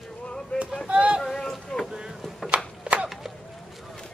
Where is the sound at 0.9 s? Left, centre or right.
Right.